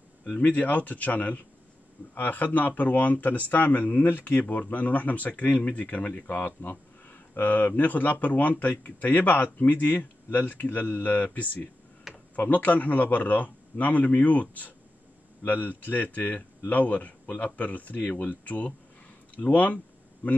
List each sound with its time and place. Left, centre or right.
0.5 s speech: left
12.4 s speech: left